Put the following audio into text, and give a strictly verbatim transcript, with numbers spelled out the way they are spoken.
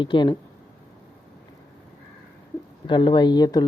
കള്ള് പയ്യെ തുള്ളി.